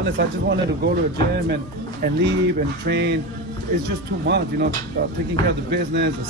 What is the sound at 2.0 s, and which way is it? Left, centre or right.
Speech, right.